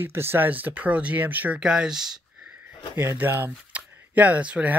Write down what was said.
Besides the Pearl Jam shirt, guys. And yeah, that's what I have.